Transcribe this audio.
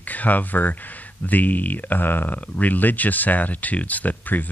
Cover the religious attitudes that prevailed.